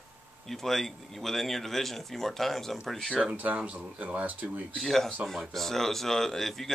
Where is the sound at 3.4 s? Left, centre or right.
Right.